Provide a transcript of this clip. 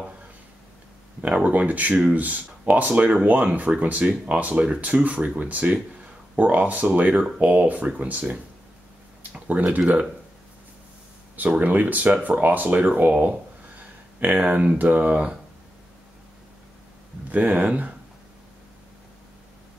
Now we're going to choose oscillator 1 frequency, oscillator 2 frequency, or oscillator all frequency. We're going to do that. So we're going to leave it set for oscillator all, and then